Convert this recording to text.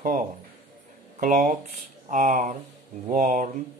For. Clothes are worn.